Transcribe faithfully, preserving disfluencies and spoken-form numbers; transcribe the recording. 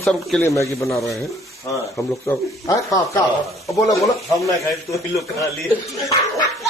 सब के लिए मैगी बना रहे हैं। हाँ। हम लोग सब। हाँ हाँ का बोला बोला। हम ना खाए तो ही लोग खा लिए।